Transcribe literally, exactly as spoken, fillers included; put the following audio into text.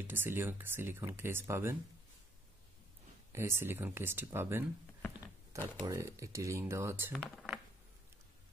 একটি silicon case পাবেন, এই সিলিকন কেসটি পাবেন। তারপরে একটি রিং দেওয়া আছে।